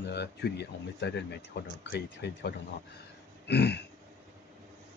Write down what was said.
的距离，我们在这里面调整，可以调整的啊。